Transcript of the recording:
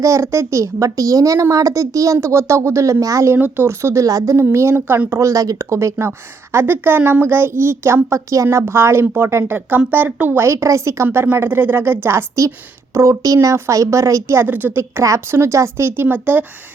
ಇರ್ತೈತಿ, ಬಟ್ ಏನೇನು ಮಾಡ್ತೈತಿ ಅಂತ ಗೊತ್ತಾಗೋದಿಲ್ಲ, ಮ್ಯಾಲೆ ಏನೂ ತೋರಿಸೋದಿಲ್ಲ. ಅದನ್ನು ಮೇನ್ ಕಂಟ್ರೋಲ್ದಾಗ ಇಟ್ಕೋಬೇಕು ನಾವು. ಅದಕ್ಕೆ ನಮ್ಗೆ ಈ ಕೆಂಪು ಅಕ್ಕಿ ಅನ್ನ ಭಾಳ important. Compare to white ರೈಸಿಗೆ compare ಮಾಡಿದ್ರೆ ಇದ್ರಾಗ ಜಾಸ್ತಿ ಪ್ರೋಟೀನ್, ಫೈಬರ್ ಐತಿ. ಅದ್ರ ಜೊತೆ ಕ್ರ್ಯಾಪ್ಸೂ ಜಾಸ್ತಿ ಐತಿ ಮತ್ತು.